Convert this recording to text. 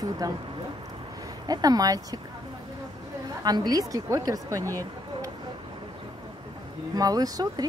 Чудом. Это мальчик. Английский кокер-спаниель. Малышу 3